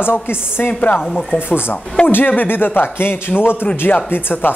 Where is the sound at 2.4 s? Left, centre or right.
Left.